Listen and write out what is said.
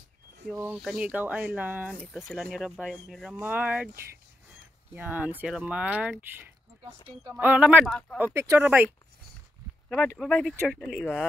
Yung Canigao Island. Ito sila ni Rabay ug ni Ramarge. Yan, si Ramarge. Oh, Ramarge. Oh, picture Rabay. Ramarge, Rabay picture. Dali ba?